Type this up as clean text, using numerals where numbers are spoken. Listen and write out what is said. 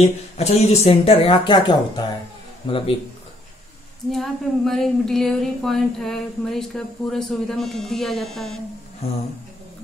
अच्छा, ये जो सेंटर है यहाँ क्या क्या होता है? मतलब एक यहाँ पे मरीज डिलीवरी पॉइंट है, मरीज का पूरा सुविधा मतलब दिया जाता है। हाँ।